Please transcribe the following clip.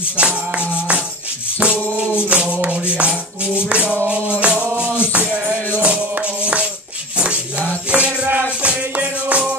Su gloria cubrió los cielos y la tierra se llenó.